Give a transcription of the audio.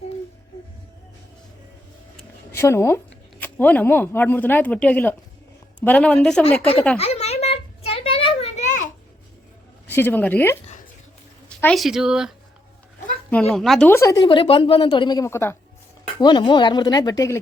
ಸೋನು, ಓ ನಮ್ಮ 2-3 ದಿನ ಆಯ್ತು ಬಟ್ಟೆ ಹೋಗಿಲ್ಲ. ಬರೋಣ ಒಂದೇ ಸಮಯ ನೆಕ್ಕಕತ್ತ. ಶಿಜು ಬಂಗಾರಿ, ಆಯ್ ಶಿಜು. ನೋಡ್ ನೋಡ್, ನಾ ದೂರ ಸೈತೀನಿ, ಬರೀ ಬಂದ್ ಬಂದ್ ಅಂತ ಹೊಡಿ ಮ್ಯಾಗೆ ಮಕ್ಕೋತ. ಓ ನಮ್ಮ 2-3 ದಿನ ಆಯ್ತು ಬಟ್ಟೆ ಆಗಿಲ್ಲ.